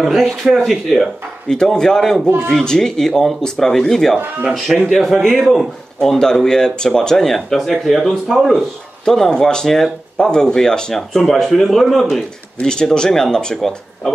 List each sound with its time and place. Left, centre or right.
0.0 s speech: centre
1.5 s speech: centre
2.2 s speech: right
2.5 s speech: centre
4.8 s speech: centre
9.0 s speech: centre
12.5 s speech: centre